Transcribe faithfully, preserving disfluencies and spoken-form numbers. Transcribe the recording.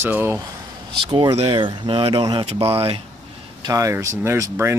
So score there. Now I don't have to buy tires, and there's brand